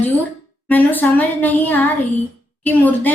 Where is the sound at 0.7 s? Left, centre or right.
Centre.